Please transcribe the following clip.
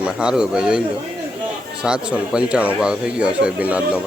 સારું ભાઈ, જોઈ લો, 795 ભાવ થઈ ગયો સોયાબીન આજનો.